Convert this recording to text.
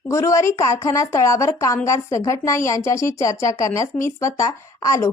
गुरुवारी कारखाना स्थळावर कामगार संघटना यांच्याशी चर्चा करण्यास मी स्वतः आलो.